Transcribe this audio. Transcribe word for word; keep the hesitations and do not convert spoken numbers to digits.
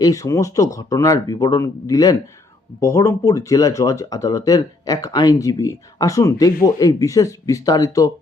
এই সমস্ত ঘটনার বিবরণ দিলেন বহরমপুর জেলা জজ আদালতের এক আইনজীবী। আসুন দেখব এই বিশেষ বিস্তারিত।